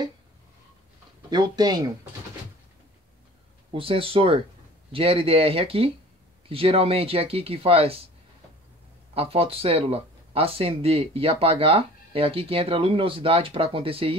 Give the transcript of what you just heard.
Eu tenho o sensor de LDR aqui, que geralmente é aqui que faz a fotocélula acender e apagar. É aqui que entra a luminosidade para acontecer.